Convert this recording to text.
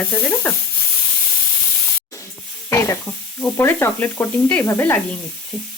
গেছে, দেখেছো? এই দেখো, ওপরে চকলেট কোটিংটা এভাবে লাগিয়ে নিচ্ছি।